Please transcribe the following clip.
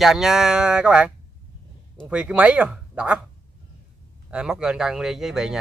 Chàm nha các bạn. Phi cái mấy rồi, đỏ. Móc lên cân đi với về nhà.